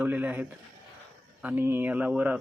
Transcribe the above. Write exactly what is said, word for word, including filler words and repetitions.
लावलेले आहेत आणि याला वर.